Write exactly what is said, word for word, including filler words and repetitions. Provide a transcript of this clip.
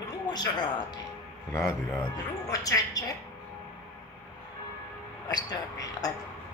Drugo radi. Radi, radi. Drugo, treće. A šta bi, ajde.